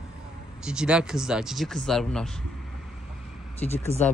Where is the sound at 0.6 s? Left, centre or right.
Centre.